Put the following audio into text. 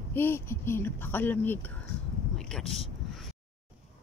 Eh, napakalamig. Oh my gosh.